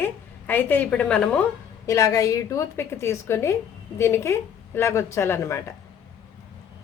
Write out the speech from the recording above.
అయితే ఇప్పుడు మనము ఇలాగ ఈ టూత్ పిక్ తీసుకుని దీనికి ఇలా గుచ్చాలన్నమాట.